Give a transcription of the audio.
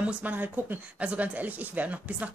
Muss man halt gucken. Also ganz ehrlich, ich wäre noch bis nach